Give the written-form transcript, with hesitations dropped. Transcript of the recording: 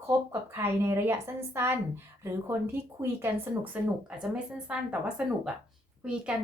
คบกับใครในระยะสั้นๆ หรือคนที่คุยกันสนุกสนุกอาจจะไม่สั้นๆ แต่ว่าสนุกอะคุยกัน